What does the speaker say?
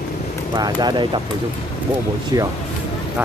Và ra đây tập thể dục bộ buổi chiều.